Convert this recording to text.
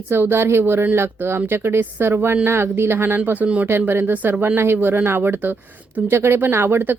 चवदार हे वरण लागतं. आमच्याकडे सर्वांना, अगदी लहानांपासून मोठ्यांपर्यंत सर्वांना हे वरण आवडतं. तुमच्याकडे पण आवडतं?